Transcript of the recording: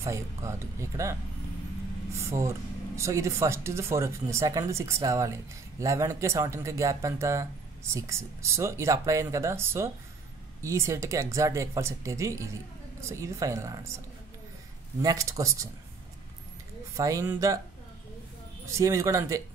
5 కాదు, ఇక్కడ 4. సో ఇది ఫస్ట్ ఇది 4 వచ్చింది, సెకండ్ 6 రావాలి. 11కి 17కి గ్యాప్ ఎంత? 6. సో ఇది అప్లై అయింది కదా, సో ఈ సెట్కి exact equal set ఇది. సో ఇది final answer. Next question, find the same, ఇది కూడా అంతే.